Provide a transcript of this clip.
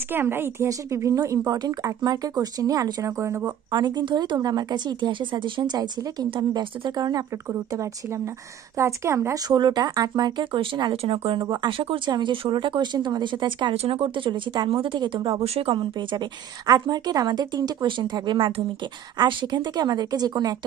আজকে আমরা ইতিহাসের বিভিন্ন ইম্পর্টেন্ট 8 মার্কের কোশ্চেন নিয়ে আলোচনা করে নেব। অনেকদিন ধরেই তোমরা আমার কাছে ইতিহাসের সাজেশন চাইছিলে, কিন্তু আমি ব্যস্ততার কারণে আপলোড করে উঠতে পারছিলাম না। তো আজকে আমরা 16টা 8 মার্কের কোয়েশ্চেন আলোচনা করে নেবো। আশা করছি আমি যে 16টা কোয়েশ্চেন তোমাদের সাথে আজকে আলোচনা করতে চলেছি তার মধ্যে থেকে তোমরা অবশ্যই কমন পেয়ে যাবে। 8 মার্কের আমাদের 3টে কোয়েশ্চেন থাকবে মাধ্যমিকে, আর সেখান থেকে আমাদেরকে যে কোনো একটা